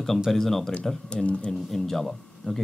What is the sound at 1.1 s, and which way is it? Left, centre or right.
Speech, left.